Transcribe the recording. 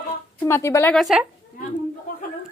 মাতিবলৈ গৈছে।